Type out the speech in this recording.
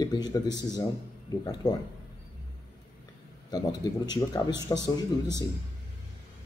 Depende da decisão do cartório. Da nota devolutiva cabe situação de dúvida, sim.